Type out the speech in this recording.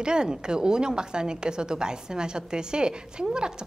그 오은영 박사님께서도 말씀하셨듯이 생물학적